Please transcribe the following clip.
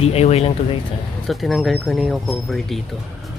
DIY lang to guys ha. So tinanggal ko na yung cover dito.